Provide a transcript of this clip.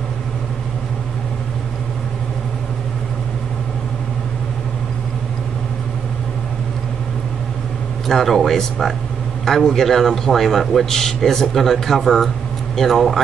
Not always, but I will get unemployment, which isn't going to cover, you know,